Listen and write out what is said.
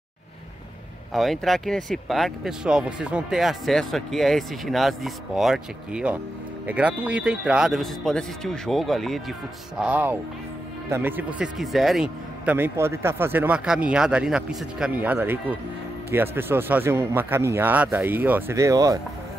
Ao entrar aqui nesse parque, pessoal, vocês vão ter acesso aqui a esse ginásio de esporte aqui, ó. É gratuita a entrada, vocês podem assistir o jogo ali de futsal. Também, se vocês quiserem, também podem estar fazendo uma caminhada ali na pista de caminhada ali, que as pessoas fazem uma caminhada aí, ó. Você vê, ó.